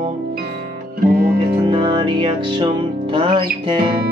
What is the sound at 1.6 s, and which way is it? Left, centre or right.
Music, centre.